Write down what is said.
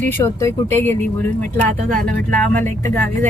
शोधतोय कुठे गेली म्हणून. म्हटलं आता झालं, म्हटलं आम्हाला एक तर गावी.